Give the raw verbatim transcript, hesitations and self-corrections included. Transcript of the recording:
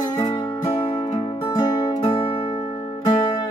(no speech)